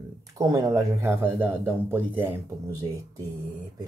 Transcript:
Come non la giocava da un po' di tempo Musetti.